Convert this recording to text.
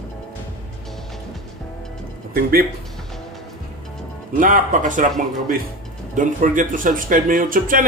Ating beef. Napakasarap mga kabis. Don't forget to subscribe my YouTube channel.